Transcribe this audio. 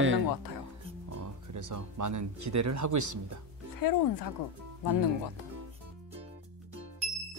맞는 것 같아요. 그래서 많은 기대를 하고 있습니다. 새로운 사극 맞는 것 같아요.